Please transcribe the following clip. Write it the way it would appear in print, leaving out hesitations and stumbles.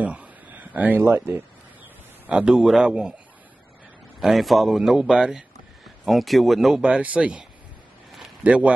I ain't like that. I do what I want. I ain't following nobody. I don't care what nobody say. That's why.